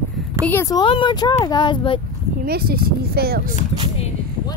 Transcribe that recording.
He gets one more try, guys, but he misses. He fails.